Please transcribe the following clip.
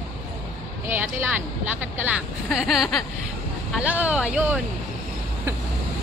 Eh, Ate Lan, lakad ka lang. Hello, ayun.